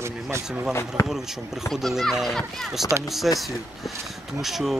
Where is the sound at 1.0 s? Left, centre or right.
Centre.